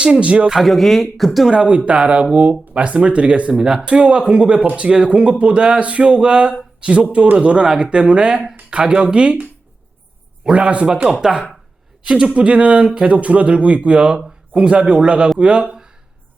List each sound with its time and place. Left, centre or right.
0.0 s speech: right
0.6 s speech: centre
1.9 s speech: right
10.5 s speech: right
15.6 s a sound: centre